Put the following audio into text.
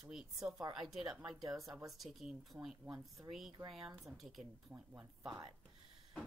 Sweet. So far, I did up my dose. I was taking 0.13 grams. I'm taking 0.15.